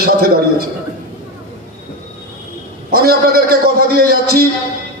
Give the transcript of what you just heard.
সাথে দাঁড়িয়েছে। আমি আপনাদেরকে কথা দিয়ে যাচ্ছি।